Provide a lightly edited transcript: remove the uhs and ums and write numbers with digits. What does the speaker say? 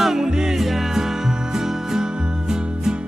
Un día.